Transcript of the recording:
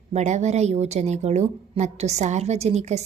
ಬಡವರ ಯೋಜನೆಗಳು ಮತ್ತು ಸಾರ್ವಜನಿಕ.